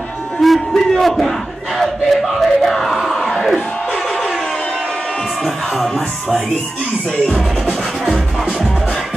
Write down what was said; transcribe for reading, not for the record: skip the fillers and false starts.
Idiota! El tipo. It's not hard, my swag is easy.